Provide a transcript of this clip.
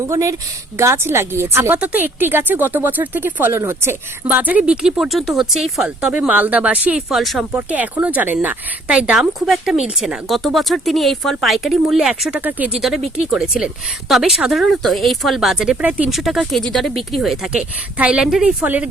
রঙ্গনের গাছ লাগিয়েছে। আপাতত একটি গাছে গত বছর থেকে ফলন হচ্ছে, বাজারে বিক্রি পর্যন্ত হচ্ছে এই ফল। তবে মালদাবাসী এই ফল সম্পর্কে এখনো জানেন না, তাই দাম খুব একটা মিলছে না। গত বছর তিনি এই ফল পাইকারি মূল্যে 100 টাকা কেজি দরে বিক্রি করেছিলেন। তবে সাধারণত এই ফল বাজারে প্রায় 300 টাকা কেজি দরে বিক্রি হয়ে থাকে। থাইল্যান্ডের এই ফলের।